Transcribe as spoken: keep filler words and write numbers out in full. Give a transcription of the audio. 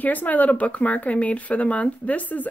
Here's my little bookmark I made for the month. This is